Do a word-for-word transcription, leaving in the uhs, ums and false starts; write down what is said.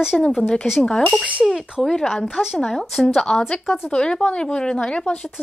쓰시는 분들 계신가요? 혹시 더위를 안 타시나요? 진짜 아직까지도 일반 이불이나 일반 시트.